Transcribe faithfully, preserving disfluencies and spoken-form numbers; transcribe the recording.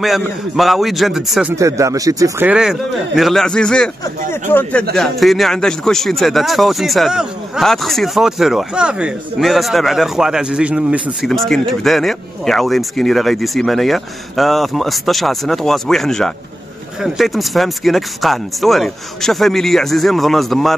ما غاوي جند الدساس انت دا ماشي تيفخيرين نغلى عزيزي ثيني عندك كلشي انت دا تفوت انت هات خصي تفوت تروح صافي. ني غاستبعد الخو هذا عزيزي مس السيد مسكين كبداني يعاود مسكين إلى غايدي سيمانيه آه ستة عشر سنة تواص بوي حنجا انت تمسفها مسكينه كفقان توالي وشا فاميليا عزيزي نظن دمار.